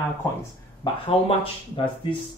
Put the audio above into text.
coins. But how much does this